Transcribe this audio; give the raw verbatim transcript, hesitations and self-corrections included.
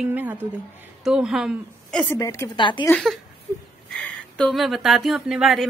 में हाथ दे तो हम ऐसे बैठ के बताती हूँ। तो मैं बताती हूँ अपने बारे।